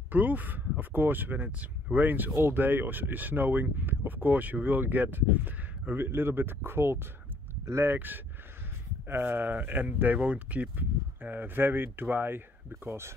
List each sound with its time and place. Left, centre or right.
0.1 s speech: right